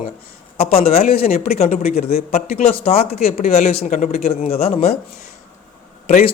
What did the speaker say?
அப்போ அந்த வேல்யூவேஷன் எப்படி கண்டுபிடிக்கிறது, பர்டிகுலர் ஸ்டாக்குக்கு எப்படி வேல்யூவேஷன் கண்டுபிடிக்கிறதுங்கிறதா நம்ம ப்ரைஸ்.